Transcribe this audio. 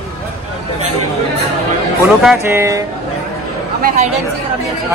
ફૂલુકા છે. અમે hide and seek રમીએ છીએ.